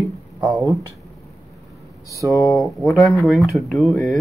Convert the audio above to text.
out. So what I'm going to do